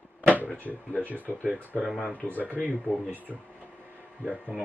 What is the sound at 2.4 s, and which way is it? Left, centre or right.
Speech, right.